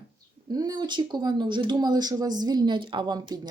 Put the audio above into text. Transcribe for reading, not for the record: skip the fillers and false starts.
Неочікувано, вже думали, що вас звільнять, а вам підняли.